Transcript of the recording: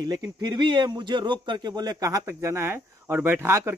लेकिन फिर भी ये मुझे रोक करके बोले कहाँ तक जाना है और बैठा कर।